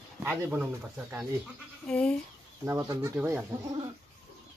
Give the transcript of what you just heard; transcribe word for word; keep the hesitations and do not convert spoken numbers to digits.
आजै बनाउनु पर्छ कानी। ए। नभए त लुटे भइहाल्छ नि।